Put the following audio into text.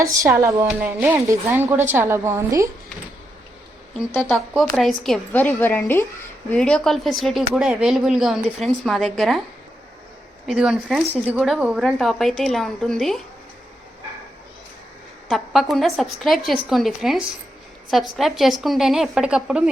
చాలా బాగున్నాయండి. And design కూడా చాలా బాగుంది. ఇంత తక్కువ ప్రైస్కి ఎవ్వరు ఇవ్వరండి. Video call facility కూడా అవైలబుల్గా ఉంది ఫ్రెండ్స్ మా దగ్గర. ఇదిగోండి ఫ్రెండ్స్, ఇది కూడా ఓవరాల్ టాప్ అయితే ఇలా ఉంటుంది. తప్పకుండా సబ్స్క్రైబ్ చేసుకోండి ఫ్రెండ్స్. సబ్స్క్రైబ్ చేసుకుంటేనే ఎప్పటికప్పుడు.